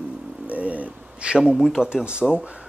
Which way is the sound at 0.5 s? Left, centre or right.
Right.